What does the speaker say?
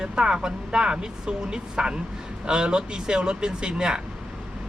ต้าฮอนด้ามิตซูนิสสันรถดีเซล รถเบนซินเนี่ย